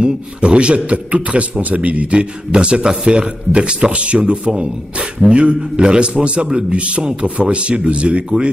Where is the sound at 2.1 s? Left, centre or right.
Right.